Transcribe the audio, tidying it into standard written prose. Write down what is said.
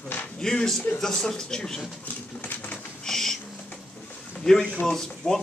Use the substitution. Shh. U equals 1.